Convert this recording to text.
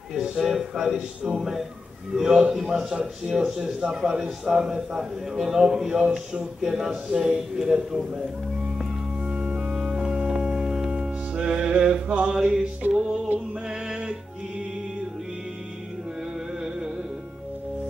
Και σε ευχαριστούμε, διότι μας αξίωσες να παριστάμεθα ενώπιον σου και να σε υπηρετούμε. Σε ευχαριστούμε, Κύριε.